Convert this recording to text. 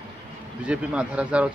BJP ma 18,000.